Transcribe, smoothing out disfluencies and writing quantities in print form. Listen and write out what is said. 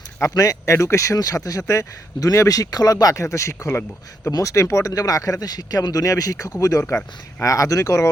আপনি এডুকেশন সাথে সাথে দুনিয়াবি শিক্ষা লাগবে, আখেরাতে শিক্ষা লাগবে। তো মোস্ট ইম্পর্টেন্ট যেমন আখেরাতে শিক্ষা এবং দুনিয়াবি শিক্ষা খুবই দরকার। আধুনিক।